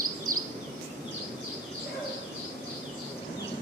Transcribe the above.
(no speech)